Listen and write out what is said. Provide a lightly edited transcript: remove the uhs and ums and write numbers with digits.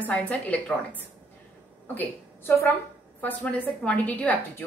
Science and Electronics. Okay, so from first one is the quantitative aptitude.